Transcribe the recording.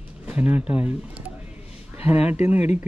കനാട്ടായു കനാട്ടിന്ന് എടി.